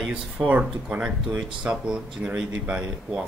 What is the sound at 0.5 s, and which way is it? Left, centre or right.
Speech, right.